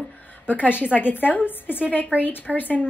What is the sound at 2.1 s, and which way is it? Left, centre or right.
Speech, right.